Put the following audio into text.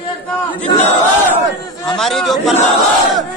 हमारी जो।